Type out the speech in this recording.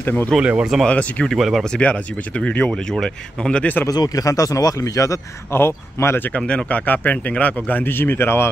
ته مې ودرولی، ورځم، هغه سکیورټي والا ورپسې بیا راځي چې ته ویډیو ولې جوړې. نو هم د دې سره به زه وکیل خان تاسو نه واخلم اجازت، او ماله چې کوم دی نو کاکا پینټینګ راکړو، ګاندي جي مې ترې.